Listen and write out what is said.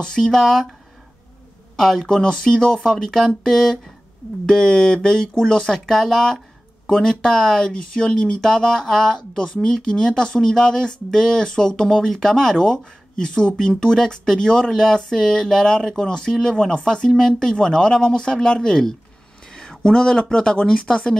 Al conocido fabricante de vehículos a escala con esta edición limitada a 2.500 unidades de su automóvil Camaro, y su pintura exterior le hará reconocible, bueno, fácilmente. Y bueno, ahora vamos a hablar de él. Uno de los protagonistas en